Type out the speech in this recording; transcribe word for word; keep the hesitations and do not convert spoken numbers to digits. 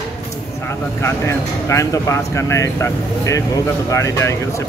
साथ साथ खाते हैं, टाइम तो पास करना है एक तक, एक होगा तो गाड़ी जाएगी उससे।